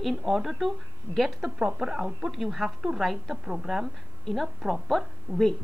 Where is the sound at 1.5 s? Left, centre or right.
Right.